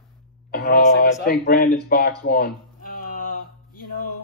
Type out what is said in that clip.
Oh, I think Brandon's box won. You know.